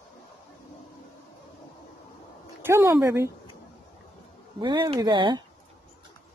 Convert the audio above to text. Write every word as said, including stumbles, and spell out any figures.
Come on, baby. We're nearly there.